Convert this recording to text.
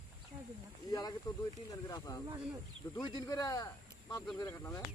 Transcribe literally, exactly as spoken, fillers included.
ইয়ার আগে তো দুই তিন জন করে আসা, দুই দিন করে পাঁচজন করে কাটলাম। হ্যাঁ।